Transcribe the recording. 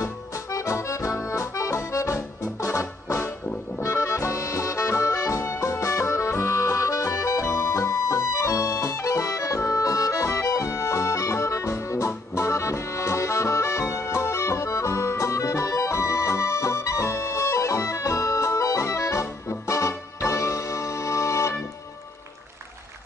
(no speech)